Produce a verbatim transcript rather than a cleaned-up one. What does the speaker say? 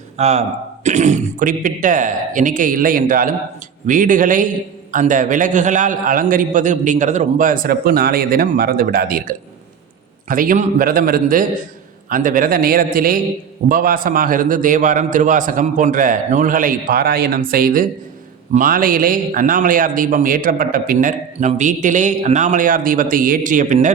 குறிப்பிட்ட எண்ணிக்கை இல்லை என்றாலும் வீடுகளை அந்த விளக்குகளால் அலங்கரிப்பது அப்படிங்கிறது ரொம்ப சிறப்பு. நாளைய தினம் மறந்து விடாதீர்கள். அதையும் விரதமிருந்து அந்த விரத நேரத்திலே உபவாசமாக இருந்து தேவாரம், திருவாசகம் போன்ற நூல்களை பாராயணம் செய்து மாலையிலே அண்ணாமலையார் தீபம் ஏற்றப்பட்ட பின்னர் நம் வீட்டிலே அண்ணாமலையார் தீபத்தை ஏற்றிய பின்னர்.